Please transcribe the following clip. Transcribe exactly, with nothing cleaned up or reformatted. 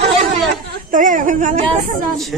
Toya.